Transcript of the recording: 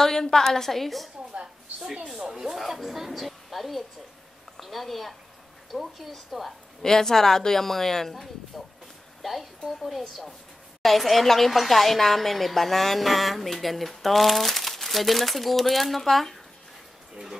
Yan pa, alas 6. Ayan, sarado yung mga yan. Guys, ayan lang yung pagkain namin. May banana, may ganito. Pwede na siguro yan, no pa? Pwede.